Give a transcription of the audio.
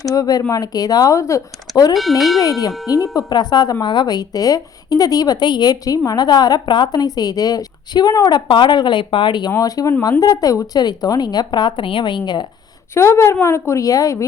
சிவபெருமானுக்கு ஏதாவது ஒரு நெய்வேத்தியம் இனிப்பு பிரசாதமாக வைத்து இந்த தீபத்தை ஏற்றி மனதார பிரார்த்தனை செய்து சிவனோட பாடல்களை பாடியும் சிவன் மந்திரத்தை உச்சரித்தும் நீங்கள் பிரார்த்தனையை வைங்க. சிவபெருமானுக்குரிய.